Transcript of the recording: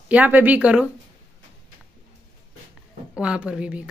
यहाँ पे भी करो, वहां पर भी।